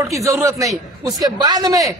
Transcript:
की जरूरत नहीं। उसके बाद में।